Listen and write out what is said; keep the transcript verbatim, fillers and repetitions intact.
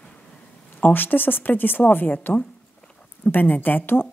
Още с предисловието Бенедето.